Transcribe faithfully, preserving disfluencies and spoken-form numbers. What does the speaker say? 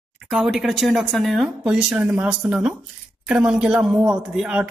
కాబట్టి ఇక్కడ చూడండి, ఒకసారి నేను పొజిషన్ అనేది మారుస్తున్నాను. ఇక్కడ మనకి ఇలా మూవ్ అవుతుంది.